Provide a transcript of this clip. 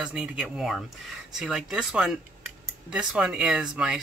Does need to get warm. See, like this one is my